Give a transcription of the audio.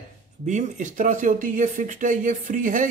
Beam इस तरह से होती है, ये फिक्स्ड है, ये फ्री है।